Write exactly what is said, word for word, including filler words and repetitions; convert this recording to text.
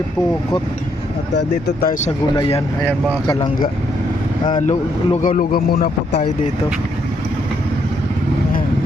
Pukot. At ah, dito tayo sa gulayan. Ayan mga kalangga. Ah, lu- lugaw-lugaw muna po tayo dito. Ayan.